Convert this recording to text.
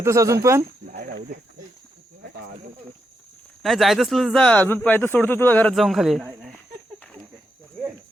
तसं अजून पण नाही, जायचं असलं तर जा, अजून पाहिजे तर सोडतो तुला घरात जाऊन खाली.